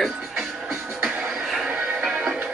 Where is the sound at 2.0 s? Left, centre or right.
Centre.